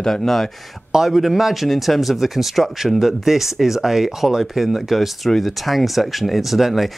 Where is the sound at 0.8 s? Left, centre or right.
Centre.